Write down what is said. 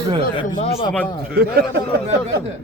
Biz Müslüman.